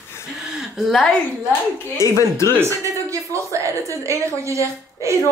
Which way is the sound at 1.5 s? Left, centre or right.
Left.